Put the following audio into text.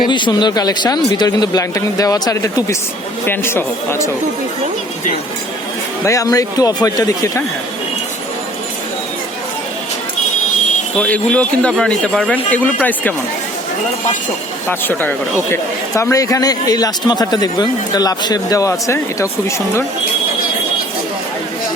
খুবই সুন্দর কালেকশন, ভিতরে কিন্তু ব্ল্যাঙ্কটা কিন্তু দেওয়া আছে। আর এটা two piece pant সহ। আচ্ছা ভাই, আমরা একটু অফ হোয়াইটটা দেখি এটা। হ্যাঁ, তো এগুলো কিন্তু আপনারা নিতে পারবেন। এগুলো প্রাইস কেমন? 500 টাকা করে। ওকে, তো আমরা এখানে এই লাস্ট মাথাটা দেখবেন, এটা লাভ শেপ দেওয়া আছে, এটাও খুবই সুন্দর।